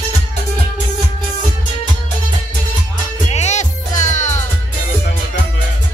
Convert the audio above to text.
Ya lo está botando ya.